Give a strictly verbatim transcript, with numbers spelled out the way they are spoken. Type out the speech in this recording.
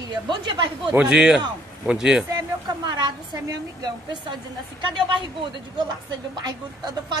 Bom dia, Barrigudo. Bom dia. Bom dia. Você é meu camarada, você é meu amigão. O pessoal dizendo assim, cadê o Barrigudo? Eu digo, lá, sei do Barrigudo, tá.